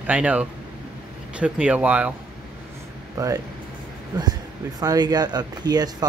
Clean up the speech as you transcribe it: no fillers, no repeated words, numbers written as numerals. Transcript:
I know, it took me a while, but we finally got a PS5.